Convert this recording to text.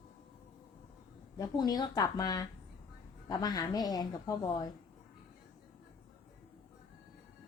เดี๋ยวพรุ่งนี้ก็กลับมา หาแม่แอนกับพ่อบอย